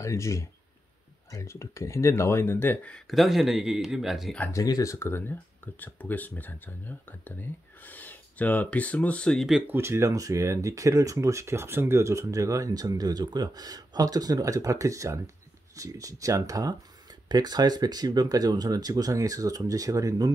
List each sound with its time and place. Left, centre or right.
0.0 s speech: left
3.1 s speech: centre
4.5 s speech: left
4.9 s speech: left; by 9.4 s centre
9.4 s speech: centre
9.7 s speech: right